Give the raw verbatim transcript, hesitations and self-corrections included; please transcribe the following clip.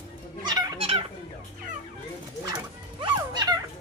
పొద్దున్న ఫోన్ చేస్తారు ఇంకా. ఏం లేదు.